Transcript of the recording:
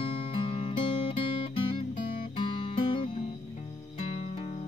(no speech)